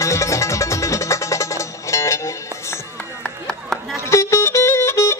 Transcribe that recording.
(no speech)